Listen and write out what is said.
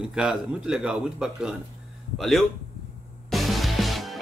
Em casa. Muito legal, muito bacana. Valeu?